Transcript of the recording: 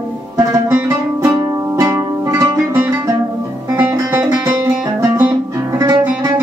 (no speech)